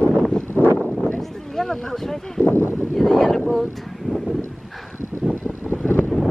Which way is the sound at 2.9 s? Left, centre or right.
Centre.